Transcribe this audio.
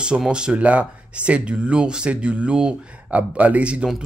Consommons cela, c'est du lourd, c'est du lourd. Allez-y dans